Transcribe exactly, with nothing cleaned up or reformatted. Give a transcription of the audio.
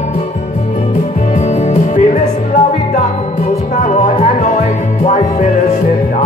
Feliz Navidad, Prospero Anno, y Felicidad.